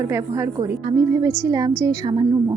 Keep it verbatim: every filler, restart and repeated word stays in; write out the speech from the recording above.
ব্যবহার করি। আমি ভেবেছিলাম যে সামান্য।